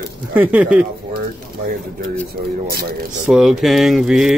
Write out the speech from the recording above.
I just got off work. My hands are dirty, so you don't want my hands. Slowking V.